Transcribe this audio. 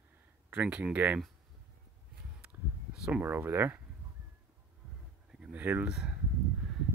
Drinking game. Somewhere over there. I think in the hills.